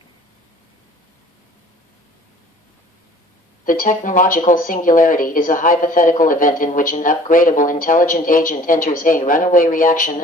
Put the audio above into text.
The technological singularity is a hypothetical event in which an upgradeable intelligent agent enters a runaway reaction